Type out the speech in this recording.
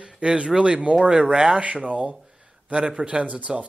is really more irrational than it pretends itself.